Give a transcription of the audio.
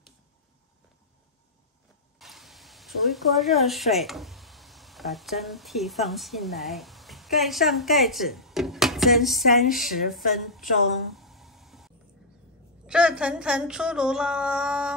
煮一锅热水，把蒸屉放进来，盖上盖子，蒸30分钟。热腾腾出炉喽！